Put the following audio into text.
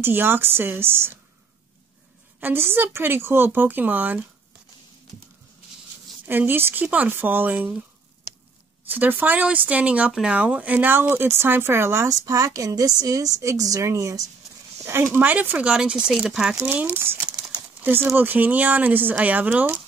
Deoxys. And this is a pretty cool Pokemon. And these keep on falling. So they're finally standing up now. And now it's time for our last pack, and this is Xerneas. I might have forgotten to say the pack names. This is Volcanion and this is Yveltal.